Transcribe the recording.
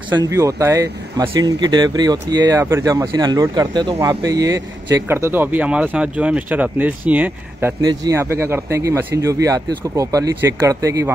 भी होता है, मशीन की डिलीवरी होती है या फिर जब मशीन अनलोड करते हैं तो वहाँ पे ये चेक करते हैं। तो अभी हमारे साथ जो है मिस्टर रत्नेश जी हैं। रत्नेश जी यहाँ पे क्या करते हैं कि मशीन जो भी आती है उसको प्रॉपरली चेक करते हैं कि वहाँ।